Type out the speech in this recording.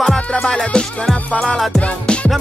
Fala trabalhador, cana, fala ladrão.